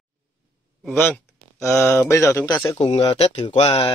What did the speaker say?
Vâng, bây giờ chúng ta sẽ cùng test thử qua.